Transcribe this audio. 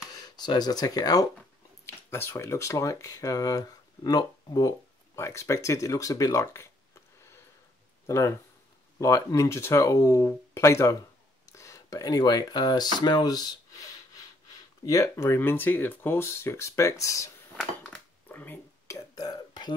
So as I take it out, that's what it looks like. Not what I expected. It looks a bit like, I don't know, like Ninja Turtle Playdoh. But anyway, smells, yeah, very minty, of course, you expect. Let me get that.